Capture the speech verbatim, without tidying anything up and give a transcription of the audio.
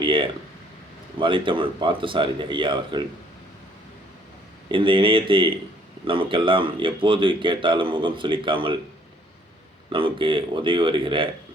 வலைத்தமிழ் பார்த்தசாரதி ஐயா அவர்கள் இந்த இணையத்தை நமக்கெல்லாம் எப்போது கேட்டாலும் முகம் சுளிக்காமல் நமக்கு உதவி வருகிற.